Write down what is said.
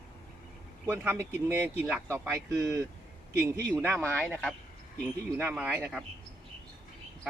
ควรทำเป็นกิ่งเมนกิ่งหลักต่อไปคือ กิ่งที่อยู่หน้าไม้นะครับ กิ่งที่อยู่หน้าไม้นะครับ